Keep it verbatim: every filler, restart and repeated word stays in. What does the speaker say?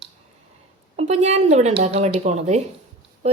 അപ്പോൾ ഞാനിന്നിവിടെ ഉണ്ടാക്കാൻ വേണ്ടി പോണത്.